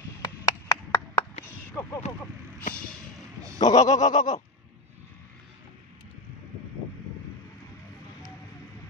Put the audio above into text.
Go, go, go, go, go, go.